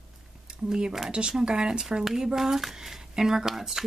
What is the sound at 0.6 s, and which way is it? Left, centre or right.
Speech, centre.